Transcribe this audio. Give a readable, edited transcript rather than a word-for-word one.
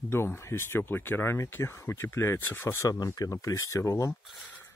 Дом из теплой керамики, утепляется фасадным пенополистиролом.